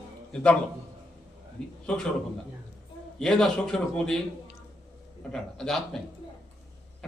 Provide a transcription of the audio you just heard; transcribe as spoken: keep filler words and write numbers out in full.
నిద్రలో, అది సూక్ష్మ రూపంగా. ఏదా సూక్ష్మ రూపం అది అంటాడు, అది ఆత్మే.